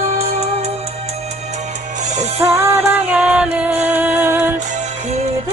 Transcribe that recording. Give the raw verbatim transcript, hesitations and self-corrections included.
사랑하는 그대.